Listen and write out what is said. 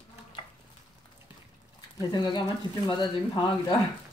제 생각에 아마 집집마다 지금 방학이라.